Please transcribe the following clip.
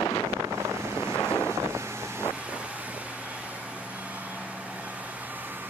(no speech)